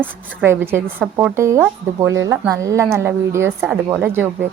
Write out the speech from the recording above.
Subscribe ചെയ്ത് support ചെയ്യുക. ഇതുപോലെയുള്ള നല്ല നല്ല വീഡിയോസ്, അതുപോലെ ജോബ്.